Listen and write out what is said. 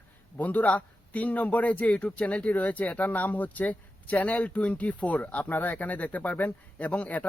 বন্ধুরা, 3 নম্বরে যে ইউটিউব চ্যানেলটি রয়েছে এটার নাম হচ্ছে চ্যানেল 24, আপনারা এখানে দেখতে পারবেন। এবং এটা